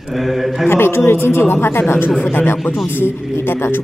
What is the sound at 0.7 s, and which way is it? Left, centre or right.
Speech, left.